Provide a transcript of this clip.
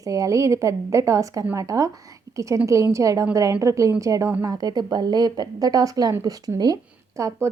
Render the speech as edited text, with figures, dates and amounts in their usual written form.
ఇది పెద్ద టాస్క్ అనమాట. కిచెన్ క్లీన్ చేయడం, గ్రైండర్ క్లీన్ చేయడం నాకైతే భలే పెద్ద టాస్క్లా అనిపిస్తుంది. కాకపోతే.